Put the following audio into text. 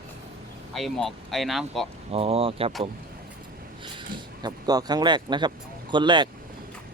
ไอหมอกไอน้ำเกาะ อ๋อครับผม ครับก็ครั้งแรกนะครับ คนแรก